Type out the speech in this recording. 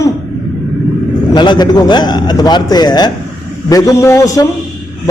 நல்லா கேட்டுக்கோங்க அந்த வார்த்தையை, வெகு மோசம்.